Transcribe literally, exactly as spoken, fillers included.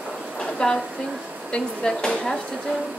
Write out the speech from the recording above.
About things, things that we have to do.